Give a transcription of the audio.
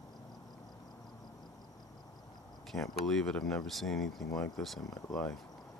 Can't believe it, I've never seen anything like this in my life.